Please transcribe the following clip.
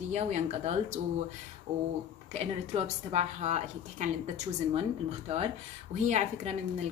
و young adult، وكأنه ال tropes تبعها اللي بتحكي عن the chosen one، المختار. وهي على فكرة من.